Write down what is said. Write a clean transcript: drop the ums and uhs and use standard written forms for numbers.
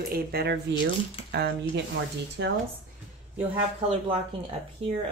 A better view, you get more details. You'll have color blocking up here.